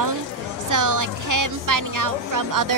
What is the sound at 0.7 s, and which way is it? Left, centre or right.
A woman's voice, right.